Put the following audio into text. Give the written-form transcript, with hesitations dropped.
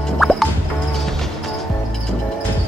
(no speech)